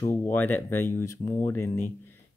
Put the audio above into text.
Sure why that value is more than the